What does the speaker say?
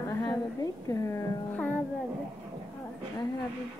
I have a big girl. Have a big girl. I have a